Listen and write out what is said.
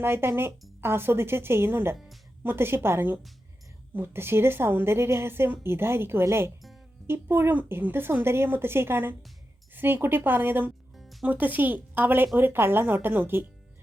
നന്നായി തന്നെ ആസ്വദിച്ച് ചെയ്യുന്നുണ്ട്, മുത്തശ്ശി പറഞ്ഞു. മുത്തശ്ശിയുടെ സൗന്ദര്യ രഹസ്യം ഇതായിരിക്കും അല്ലേ? ഇപ്പോഴും എന്ത് സുന്ദരിയാ മുത്തശ്ശിയെ കാണാൻ, ശ്രീകുട്ടി പറഞ്ഞതും മുത്തശ്ശി അവളെ ഒരു കള്ളനോട്ടം നോക്കി.